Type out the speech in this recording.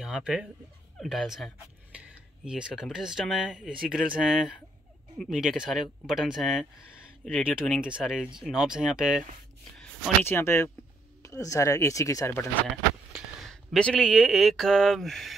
यहाँ पे डायल्स हैं। ये इसका कंप्यूटर सिस्टम है, एसी ग्रिल्स हैं, मीडिया के सारे बटन्स हैं, रेडियो ट्यूनिंग के सारे नॉब्स हैं यहाँ पे, और नीचे यहाँ पे सारे एसी के सारे बटन्स हैं। बेसिकली ये एक